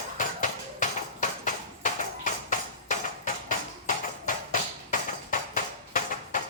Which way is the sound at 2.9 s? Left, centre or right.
Left.